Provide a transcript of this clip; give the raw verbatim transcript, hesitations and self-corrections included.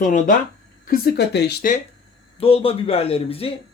Sonra da kısık ateşte dolma biberlerimizi